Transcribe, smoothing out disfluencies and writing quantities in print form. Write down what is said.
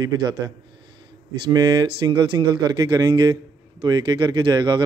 पे जाता है। इसमें सिंगल सिंगल करके करेंगे तो एक एक करके जाएगा। अगर।